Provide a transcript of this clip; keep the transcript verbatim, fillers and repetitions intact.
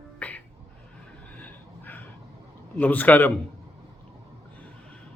നമസ്കാരം.